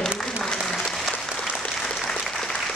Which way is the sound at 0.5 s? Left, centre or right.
Centre.